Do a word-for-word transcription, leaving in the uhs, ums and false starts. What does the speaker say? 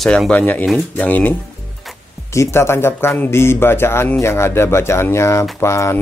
Yang banyak ini, yang ini kita tancapkan di bacaan yang ada bacaannya pan.